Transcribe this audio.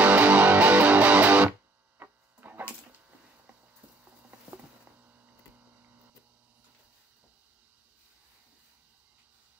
(no speech)